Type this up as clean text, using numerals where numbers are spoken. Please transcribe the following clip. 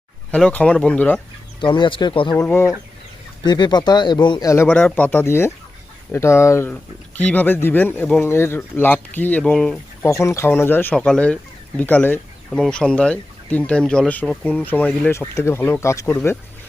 Hello খামার বন্ধুরা, তো আমি আজকে কথা বলবো পেঁপে পাতা এবং অ্যালোভেরার পাতা দিয়ে এটার কীভাবে দিবেন এবং এর লাভ কী এবং কখন খাওয়ানো যায়, সকালে, বিকালে এবং সন্ধ্যায়, তিন টাইম জলের সময় কোন সময় দিলে সবথেকে ভালো কাজ করবে।